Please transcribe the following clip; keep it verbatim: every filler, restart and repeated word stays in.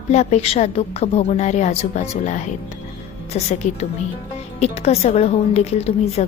आपल्यापेक्षा दुःख भोगणारे आजूबाजूला आहेत, जसं की तुम्ही. इतकं सगळं होऊन देखील तुम्ही जग.